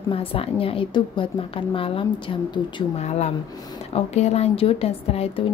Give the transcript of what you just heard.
Masaknya itu buat makan malam jam 7 malam. Oke, lanjut. Dan setelah itu